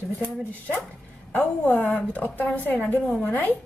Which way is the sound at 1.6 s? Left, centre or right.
Left.